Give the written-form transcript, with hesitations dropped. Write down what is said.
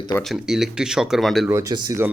দেখতে পাচ্ছেন electric শকের bundle রয়েছে সিজন।